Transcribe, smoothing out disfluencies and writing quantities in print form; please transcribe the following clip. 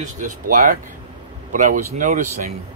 Use this black, but I was noticing